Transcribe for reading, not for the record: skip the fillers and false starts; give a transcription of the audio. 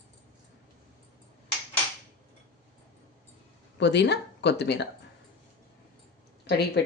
పుదీనా, కొత్తిమీర కడిగి.